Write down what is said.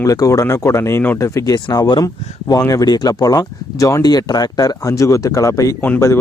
உங்களுக்கு உடனுக்குடனே நோட்டிஃபிகேஷனாக வரும். வாங்க வீடியோக்குள்ள போகலாம். John Deere tractor 5 கொத்து கலப்பை 9.